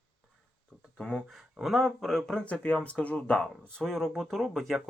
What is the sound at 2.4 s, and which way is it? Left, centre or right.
Speech, left.